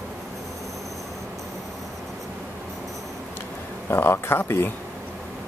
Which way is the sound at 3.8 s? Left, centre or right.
Left.